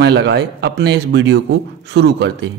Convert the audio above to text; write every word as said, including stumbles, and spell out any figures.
लगाए अपने इस वीडियो को शुरू करते हैं।